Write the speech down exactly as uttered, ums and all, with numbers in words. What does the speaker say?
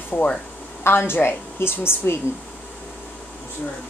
Four. Andre, he's from Sweden. I'm sorry.